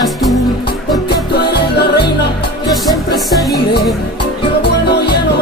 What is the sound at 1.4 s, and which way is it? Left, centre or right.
Music, left.